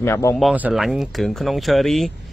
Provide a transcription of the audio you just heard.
សម្រាប់បងបងស្រឡាញ់គ្រឿងក្នុង Chery។